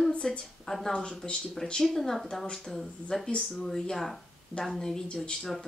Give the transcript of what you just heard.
Одна уже почти прочитана, потому что записываю я данное видео 4